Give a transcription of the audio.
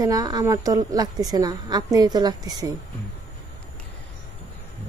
না, আমার তো লাগতেছে না, আপনারই তো লাগতেছে।